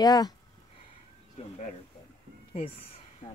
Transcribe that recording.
Yeah. He's doing better, but he's not.